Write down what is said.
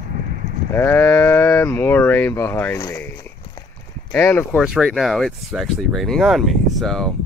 And more rain behind me. And of course, right now, it's actually raining on me, so.